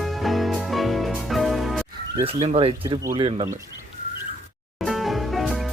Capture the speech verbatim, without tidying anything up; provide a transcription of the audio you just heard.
ജസ്ലിൻ പറ ഇച്ചിരി പുളി ഉണ്ടെന്ന്.